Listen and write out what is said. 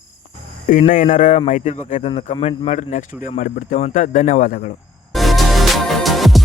ಇನ್ನೂ ಏನಾರ ಮಾಹಿತಿ ಬೇಕಾಯ್ತಂದ್ರೆ ಕಮೆಂಟ್ ಮಾಡಿರಿ, ನೆಕ್ಸ್ಟ್ ವಿಡಿಯೋ ಮಾಡಿಬಿಡ್ತೇವಂತ. ಧನ್ಯವಾದಗಳು.